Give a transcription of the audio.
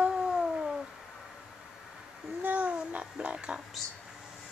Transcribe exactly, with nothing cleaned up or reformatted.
No, not Black Ops.